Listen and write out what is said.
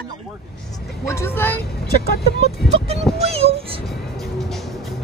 What you say? Check out the motherfucking wheels.